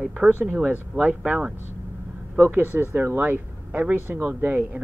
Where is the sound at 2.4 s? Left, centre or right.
Right.